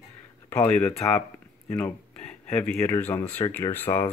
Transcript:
Probably the top, you know, heavy hitters on the circular saws.